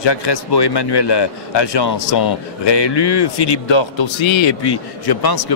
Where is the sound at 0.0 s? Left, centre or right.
Left.